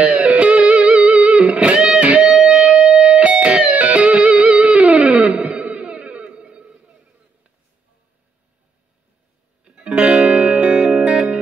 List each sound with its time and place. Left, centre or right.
0.0 s music: right
2.2 s music: centre
9.7 s music: centre